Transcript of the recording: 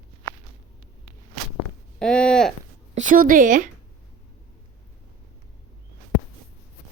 Сюди.